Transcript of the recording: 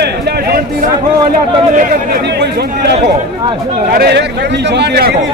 શાંતિ રાખો, અલ્યા તમે એક જ નથી કોઈ, શાંતિ રાખો. અરે એક નથી, શાંતિ રાખો.